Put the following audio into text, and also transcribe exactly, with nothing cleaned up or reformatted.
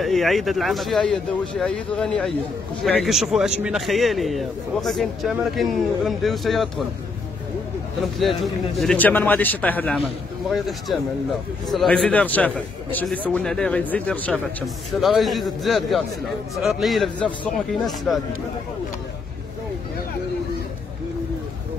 يعيد هذا العام؟ كلشي يعيد، واش يعيد الغني يعيد. ولكن كنشوفوا اثمنه خيالية. واخا كاين الثمن، كاين غنم ديوسه هي غتدخل غنم ثلاثين. يعني الثمن ما غاديش يطيح هذا العام، ما غيطيحش الثمن، لا غيزيد يرتفع. هادشي اللي سولنا عليه غيزيد يرتفع الثمن. السلعة غيزيد تزاد كاع السلعة، السلعة قليله بزاف في السوق، ما كايناش السلعة.